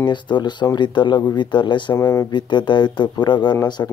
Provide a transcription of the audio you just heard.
यस्तो समृद्ध लघुवित्तलाई समयमा वित्तीय दायित्व पूरा गर्न सक्ने।